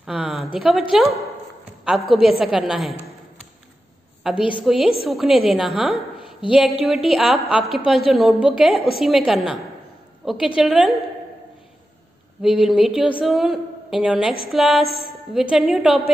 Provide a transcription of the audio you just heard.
हाँ, देखा बच्चों, आपको भी ऐसा करना है। अभी इसको ये सूखने देना। हाँ, ये एक्टिविटी आप आपके पास जो नोटबुक है उसी में करना। Okay children, we will meet you soon in your next class with a new topic.